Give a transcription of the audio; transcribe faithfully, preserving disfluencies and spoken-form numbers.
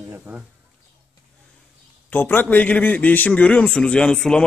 Toprakla ilgili bir değişim görüyor musunuz? Yani sulama